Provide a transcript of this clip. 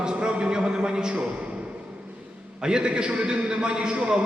Насправді в нього нема нічого. А є таке, що в людини нема нічого, а